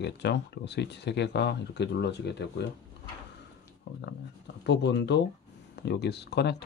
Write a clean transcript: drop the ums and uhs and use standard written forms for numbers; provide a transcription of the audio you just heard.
겠죠. 그리고 스위치 3개가 이렇게 눌러지게 되고요. 그 다음에 앞부분도 여기 커넥터.